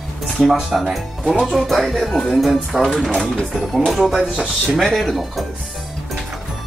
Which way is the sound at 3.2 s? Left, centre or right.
Centre.